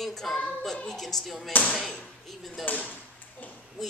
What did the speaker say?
Income, but we can still maintain, even though we